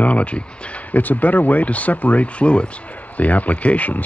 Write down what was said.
Technology. It's a better way to separate fluids. The applications.